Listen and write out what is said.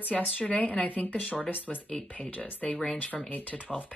Yesterday, and I think the shortest was 8 pages. They range from 8 to 12